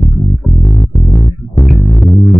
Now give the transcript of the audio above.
(no speech)